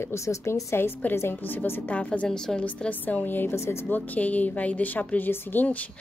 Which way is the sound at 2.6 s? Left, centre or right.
Left.